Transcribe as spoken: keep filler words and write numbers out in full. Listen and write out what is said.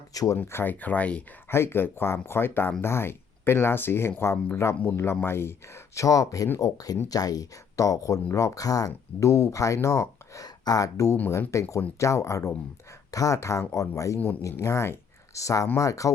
ชวนใครๆ ให้เกิดความคล้อยตามได้ เป็นราศีแห่งความละมุนละไม ชอบเห็นอกเห็นใจต่อคนรอบข้าง ดูภายนอก อาจดูเหมือนเป็นคนเจ้าอารมณ์ ท่าทางอ่อนไหวหงุดหงิดง่าย สามารถเข้า